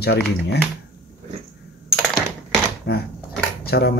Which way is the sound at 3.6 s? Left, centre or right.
Left.